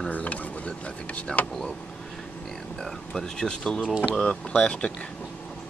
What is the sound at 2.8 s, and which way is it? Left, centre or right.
Speech, centre.